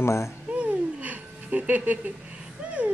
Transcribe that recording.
Mà.